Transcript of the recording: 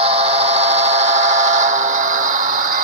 (no speech)